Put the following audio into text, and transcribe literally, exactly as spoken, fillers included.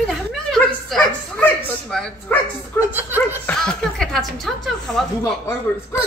한 명이라도 있어요. 안 그러지 말고. 스크래치 스크래치 스크래치. 아, 오케이 오케이. 다 지금 차곡차곡 담아둘게. 누가 얼굴.